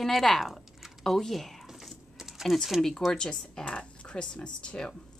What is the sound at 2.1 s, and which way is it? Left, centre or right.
Typing, centre.